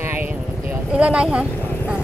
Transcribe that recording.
Đi lên đây hả? À.